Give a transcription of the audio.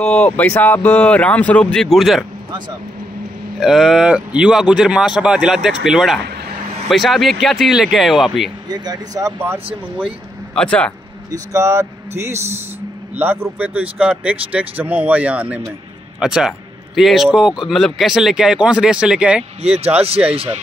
तो भाई साहब रामस्वरूप जी गुर्जर, हाँ साहब, युवा गुर्जर महासभा जिलाध्यक्ष भीलवाड़ा। भाई साहब ये क्या चीज़ लेके आए हो आप? ये गाड़ी साहब बाहर से मंगवाई। अच्छा। इसका 30 लाख रुपए तो इसका टैक्स जमा हुआ यहाँ आने में। अच्छा, तो ये इसको मतलब कैसे लेके आए, कौन से देश से लेके आए? ये जहाज से आई सर।